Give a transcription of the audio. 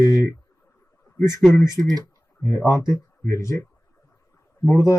Üç görünüşlü bir antet verecek. Burada.